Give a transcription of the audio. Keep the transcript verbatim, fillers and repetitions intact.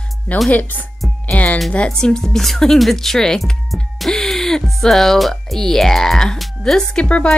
No hips. And that seems to be doing the trick. So yeah, this Skipper by